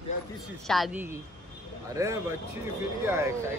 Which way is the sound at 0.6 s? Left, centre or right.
Centre.